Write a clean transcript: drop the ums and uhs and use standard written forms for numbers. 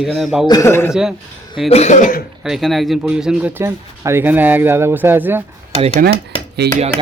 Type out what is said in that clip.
এখানে বাবু বসে পড়েছে, আর এখানে একজন পরিবেশন করছেন, আর এখানে এক দাদা বসে আছে, আর এখানে এই।